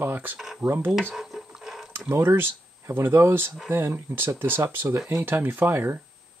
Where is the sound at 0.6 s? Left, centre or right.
Right.